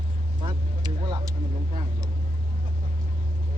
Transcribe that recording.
มาถึงว่าล่ะมันลงข้างเรา